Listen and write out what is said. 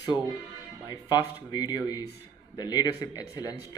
So my first video is the Leadership Excellence.